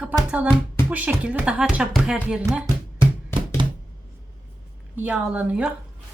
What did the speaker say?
Kapatalım. Bu şekilde daha çabuk her yerine yağlanıyor.